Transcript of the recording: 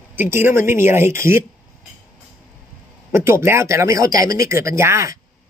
จริงๆแล้วมันไม่มีอะไรให้คิด มันจบแล้วแต่เราไม่เข้าใจมันไม่เกิดปัญญา